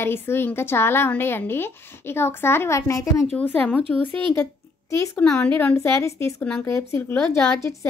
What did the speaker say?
శారీస్ ఇంకా చాలా ఉన్నాయండి. ఇక ఒకసారి వాటిని అయితే మేము చూసాము. చూసి ఇంకా తీసుకున్నామండి. 2 శారీస్ తీసుకున్నాం క్రేప్ సిల్క్లో, జార్జెట్.